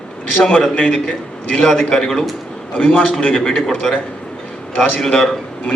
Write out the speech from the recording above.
December 15ಕ್ಕೆ ಜಿಲ್ಲಾಧಿಕಾರಿಗಳು ಅಭಿಮಾನ್ ಸ್ಟುಡಿಯೋಗೆ ಭೇಟಿ ಕೊಡ್ತಾರೆ. ತಹಸೀಲ್ದಾರ್.